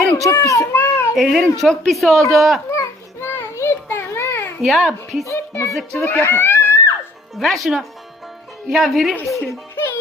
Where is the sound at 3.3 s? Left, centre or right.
Left.